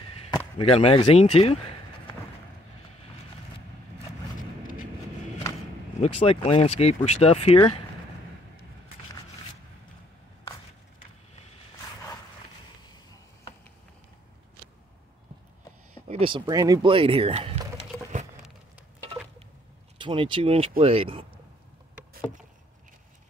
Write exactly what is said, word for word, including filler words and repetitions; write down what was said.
We got a magazine too. Looks like landscaper stuff here. Look at this, a brand new blade here. twenty-two inch blade.